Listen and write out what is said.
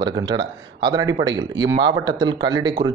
வருகின்றன. அதன் அடிப்படையில் இம்மாவட்டத்தில் கல்லிடைக்குறிச்சி.